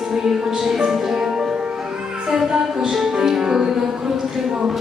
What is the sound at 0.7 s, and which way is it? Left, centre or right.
Music, centre.